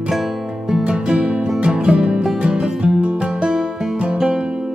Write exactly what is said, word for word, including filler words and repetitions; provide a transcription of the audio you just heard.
(no speech)